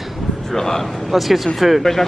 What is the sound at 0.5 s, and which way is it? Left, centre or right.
Speech, centre.